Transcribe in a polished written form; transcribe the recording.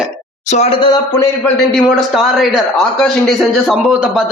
So அடுத்ததா புனேரி பல்டன் டீமோட star rider Akash இண்டே செஞ்ச சம்பவத்தை பார்த்து.